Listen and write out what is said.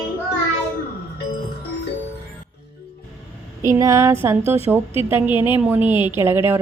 ಇನ್ನು ಸಂತೋಷ್ ಹೋಗ್ತಿದ್ದಂಗೆನೇ ಮೋನಿ ಕೆಳಗಡೆ ಅವ್ರ.